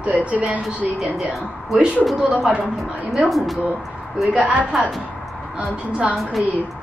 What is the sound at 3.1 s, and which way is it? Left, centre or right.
Speech, centre.